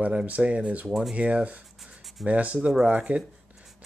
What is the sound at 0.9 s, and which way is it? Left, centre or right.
Speech, centre.